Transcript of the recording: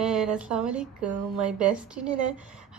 Assalamu alaikum, my bestie.